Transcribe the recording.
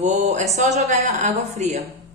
É só jogar em água fria.